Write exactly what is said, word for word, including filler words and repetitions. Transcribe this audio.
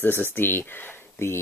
This is the, the